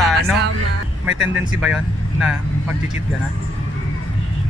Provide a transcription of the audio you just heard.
Ano? Kasama. May tendency ba yon na mag-cheat ka na?